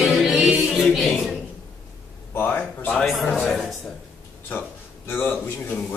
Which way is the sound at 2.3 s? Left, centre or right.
Left.